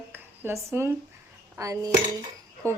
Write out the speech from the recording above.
लसूण आणि.